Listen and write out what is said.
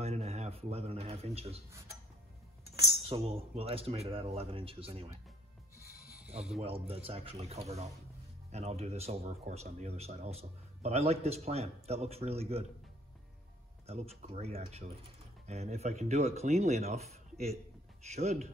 9.5, 11.5 inches. So we'll estimate it at 11 inches anyway of the weld that's actually covered up. And I'll do this over, of course, on the other side also. But I like this plan. That looks really good. That looks great, actually. And if I can do it cleanly enough, it should.